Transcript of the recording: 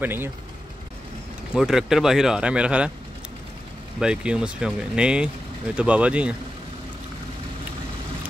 पे नहीं है। वो ट्रैक्टर बाहर आ रहा है, मेरा ख्याल है बाइक की उस पे होंगे। नहीं, ये तो बाबा जी हैं।